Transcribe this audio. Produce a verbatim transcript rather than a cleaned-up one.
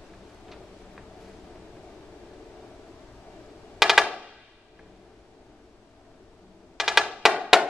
(no speech)